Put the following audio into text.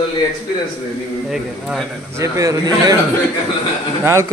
Experience ನೀವು ಹೇಗೆ? JP ಅವರು ನೀವು ಹೇಳಿ. 4.